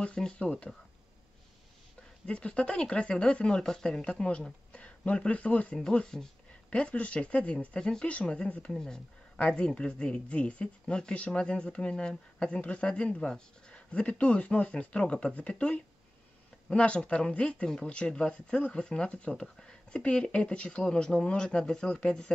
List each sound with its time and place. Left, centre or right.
0.0 s speech: centre
2.2 s speech: centre